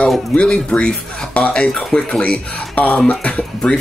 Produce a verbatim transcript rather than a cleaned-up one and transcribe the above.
Really brief uh, and quickly, um, brief.